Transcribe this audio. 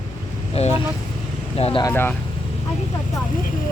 เออ ว่ารถ เดี๋ยว ไอ้ที่จอดจอดนี่คือ